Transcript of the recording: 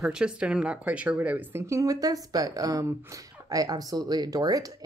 Purchased, and I'm not quite sure what I was thinking with this, but I absolutely adore it.